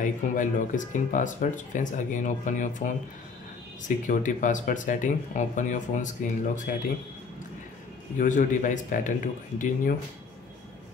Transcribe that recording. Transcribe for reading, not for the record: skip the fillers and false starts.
Lycamobile lock screen password. So friends, again open your phone security password setting, open your phone screen lock setting, use your device pattern to continue.